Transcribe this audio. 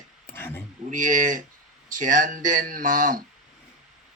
아멘. 우리의 제한된 마음,